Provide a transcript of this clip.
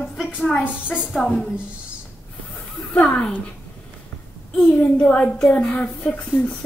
Fix my systems. Fine. Even though I don't have fixing.